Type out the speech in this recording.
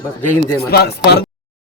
बस, जय Hind, जय Maharashtra.